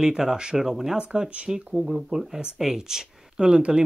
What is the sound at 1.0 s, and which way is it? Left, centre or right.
Speech, right.